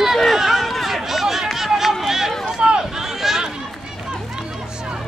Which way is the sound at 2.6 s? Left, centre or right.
Right.